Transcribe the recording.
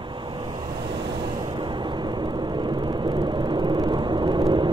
(no speech)